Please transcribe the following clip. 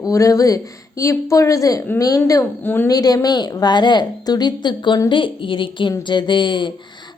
உறவு இப்பொழுது மீண்டும் உன்னிடமே வர துடித்து கொண்டு இருக்கின்றது.